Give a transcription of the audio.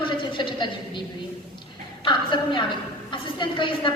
Możecie przeczytać w Biblii. A, zapomniałam. Asystentka jest na